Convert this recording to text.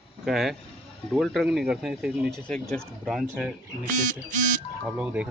का है। Dual trunk नहीं करते हैं, इसे नीचे से एक जस्ट ब्रांच है नीचे से आप लोग देख।